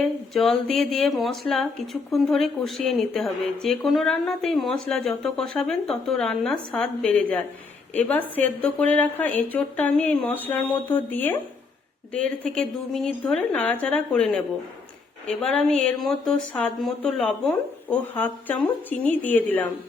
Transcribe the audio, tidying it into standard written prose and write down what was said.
জল দিয়ে দিয়ে মশলা কিছুক্ষণ ধরে কষিয়ে নিতে হবে। যে কোনো রান্নাতেই মশলা যত কষাবেন তত রান্নার স্বাদ বেড়ে যায়। এবার সেদ্ধ করে রাখা এঁচোড়টা আমি এই মশলার মধ্যে দিয়ে 1.5 থেকে 2 মিনিট ধরে নাড়াচাড়া করে নেব। এবার আমি এর মতো স্বাদ মতো লবণ ও হাফ চামচ চিনি দিয়ে দিলাম।